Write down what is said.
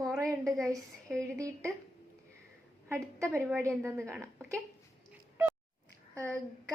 കുറേ ഉണ്ട് ഗൈസ്. എഴുതിയിട്ട് അടുത്ത പരിപാടി എന്താണെന്ന് കാണാം. ഓക്കെ.